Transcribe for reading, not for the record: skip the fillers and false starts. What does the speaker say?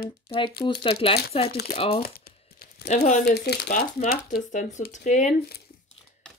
Pack Booster gleichzeitig auf. Einfach weil mir es so Spaß macht, das dann zu drehen.